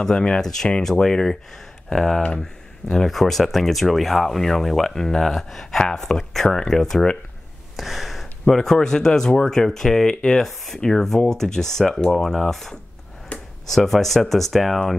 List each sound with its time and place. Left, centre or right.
0.0 s speech: centre
13.3 s a sound: left
13.7 s speech: centre